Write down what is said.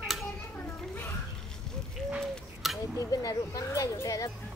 ᱛᱤ ᱵᱮᱱ ᱟᱹᱨᱩᱵ ᱠᱟᱱ ᱜᱮᱭᱟ, ᱡᱚᱴᱮᱫ ᱫᱟ᱾